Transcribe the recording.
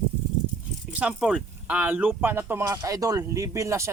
Example, lupa na to mga ka-idol, level na siya.